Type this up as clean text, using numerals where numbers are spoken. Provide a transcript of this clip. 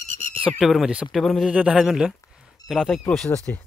सप्टेंबरमध्ये जर धरायचं म्हटलं तर आता एक प्रोसेस असते.